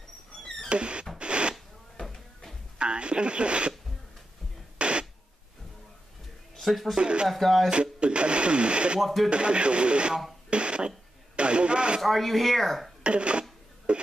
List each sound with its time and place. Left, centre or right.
0.7 s a sound: right
1.1 s rodents: right
2.0 s a sound: centre
2.8 s radio: right
4.7 s music: right
6.5 s speech: centre
7.0 s speech: centre
7.2 s speech: centre
7.7 s speech: right
9.0 s speech: centre
9.3 s speech: right
12.0 s speech: centre
13.0 s a sound: right